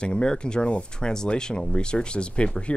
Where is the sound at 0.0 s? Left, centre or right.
Centre.